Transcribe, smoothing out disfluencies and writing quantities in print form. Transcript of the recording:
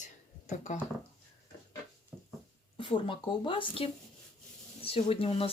Така форма ковбаски. Сьогодні у нас.